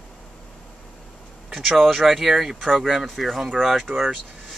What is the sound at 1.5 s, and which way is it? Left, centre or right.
Speech, centre.